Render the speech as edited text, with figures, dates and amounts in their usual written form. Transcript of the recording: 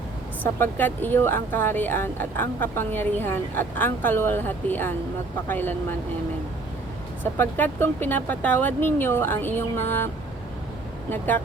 Sapagkat iyo ang kaharian at ang kapangyarihan at ang kaluwalhatian magpakailanman. Amen. Sapagkat kung pinapatawad ninyo ang inyong mga.